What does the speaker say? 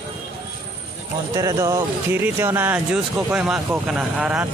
ᱚᱱᱛᱮ ᱨᱮᱫᱚ ᱯᱷᱨᱤ ᱛᱮ ᱚᱱᱟ ᱡᱩᱥ ᱠᱚᱠᱚ ᱮᱢᱟᱜ ᱠᱚ ᱠᱟᱱᱟ᱾ ᱟᱨ ᱦᱟᱱᱛᱮ।